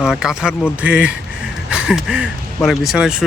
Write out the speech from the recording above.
কাঁথার মধ্যে মানে বিছানায় শুয়ে।